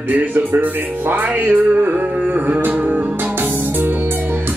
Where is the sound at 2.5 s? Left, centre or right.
Right.